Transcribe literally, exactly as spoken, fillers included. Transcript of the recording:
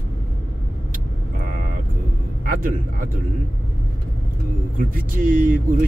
아, 그 아들, 아들, 그 굴피집 어르신.